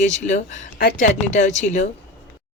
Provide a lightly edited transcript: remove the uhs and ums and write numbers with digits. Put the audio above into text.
গেছিলো, আর চাটনিটাও ছিল।